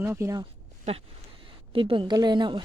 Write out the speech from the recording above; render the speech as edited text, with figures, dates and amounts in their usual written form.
เนาะพี่น้องไปเบิ่งกันเลยเนาะว่า